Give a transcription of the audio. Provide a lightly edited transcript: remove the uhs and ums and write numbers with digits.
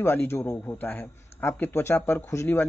वाली जो रोग होता है, आपके त्वचा पर खुजली वाली।